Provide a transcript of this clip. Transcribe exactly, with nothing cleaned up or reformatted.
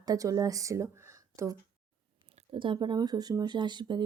চলে আসছিলো। তো তো তারপর আমার শ্বশুরমশাই আশীর্বাদ।